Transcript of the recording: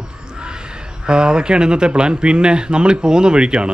അതൊക്കെയാണ് ഇന്നത്തെ പ്ലാൻ. പിന്നെ നമ്മൾ പോകുന്ന വഴിക്കാണ്.